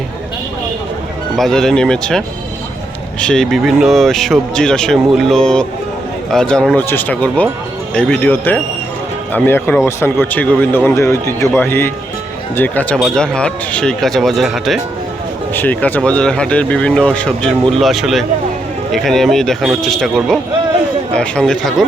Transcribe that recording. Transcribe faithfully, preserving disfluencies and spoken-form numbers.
বাজারে নেমেছে, সেই বিভিন্ন সবজির আসলে মূল্য আহ, জানানোর চেষ্টা করব এই ভিডিওতে। আমি এখন অবস্থান করছি গোবিন্দগঞ্জের ঐতিহ্যবাহী যে কাঁচা বাজার হাট, সেই কাঁচা বাজার হাটে। সেই কাঁচা বাজার হাটের বিভিন্ন সবজির মূল্য আসলে এখানে আমি দেখানোর চেষ্টা করব। আহ, সঙ্গে থাকুন।